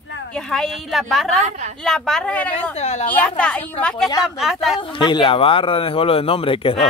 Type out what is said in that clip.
Y ajá, y las barras eran y hasta, y más que hasta Y la barra no es solo de nombre quedó.